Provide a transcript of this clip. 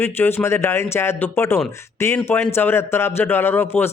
24मध्ये डाळींची आयात दुप्पट होऊन 3.74 अब्ज डॉलरवर पोहोचली.